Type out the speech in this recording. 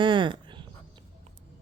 า